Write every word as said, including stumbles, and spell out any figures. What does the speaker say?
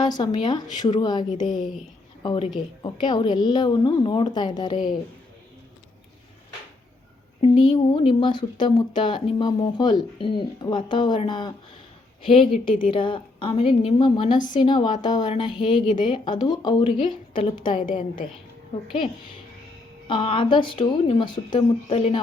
ಸಮಯ ಶುರು ಆಗಿದೆ ಅವರಿಗೆ. ಓಕೆ, ಅವರೆಲ್ಲವನ್ನು ನೋಡ್ತಾ ಇದ್ದಾರೆ. ನೀವು ನಿಮ್ಮ ಸುತ್ತಮುತ್ತ ನಿಮ್ಮ ಮೊಹಲ್ ವಾತಾವರಣ ಹೇಗಿಟ್ಟಿದ್ದೀರಾ, ಆಮೇಲೆ ನಿಮ್ಮ ಮನಸ್ಸಿನ ವಾತಾವರಣ ಹೇಗಿದೆ, ಅದು ಅವರಿಗೆ ತಲುಪ್ತಾ ಇದೆ ಅಂತೆ. ಓಕೆ, ಆದಷ್ಟು ನಿಮ್ಮ ಸುತ್ತಮುತ್ತಲಿನ.